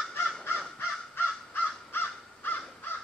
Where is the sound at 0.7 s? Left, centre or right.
Left.